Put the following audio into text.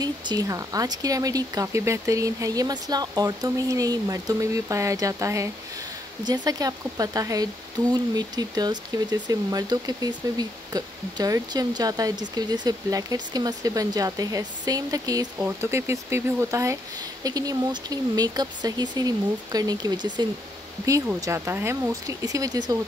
जी हाँ, आज की रेमेडी काफ़ी बेहतरीन है। ये मसला औरतों में ही नहीं मर्दों में भी पाया जाता है। जैसा कि आपको पता है, धूल मिट्टी डस्ट की वजह से मर्दों के फेस में भी डर्ट जम जाता है, जिसकी वजह से ब्लैकहेड्स के मसले बन जाते हैं। Same the case औरतों के फेस पे भी होता है, लेकिन ये मोस्टली मेकअप सही से रिमूव करने की वजह से भी हो जाता है। मोस्टली इसी वजह से होता।